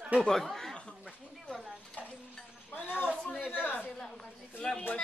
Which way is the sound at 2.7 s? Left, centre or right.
Left.